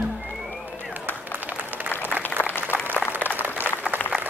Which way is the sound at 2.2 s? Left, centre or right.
Left.